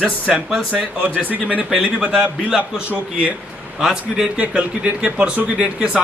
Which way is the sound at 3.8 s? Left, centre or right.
Centre.